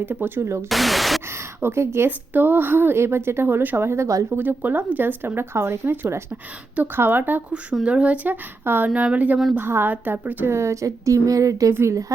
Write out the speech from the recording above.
প্রচুর লোকজন হয়েছে। ওকে গেস্ট। তো এবার যেটা হলো, সবার সাথে গল্প গুজব করলাম, জাস্ট আমরা খাওয়ার এখানে চলে আসলাম। তো খাওয়াটা খুব সুন্দর হয়েছে। নর্মালি যেমন ভাত, তারপর হচ্ছে ডিমের ডেভিল, হ্যাঁ।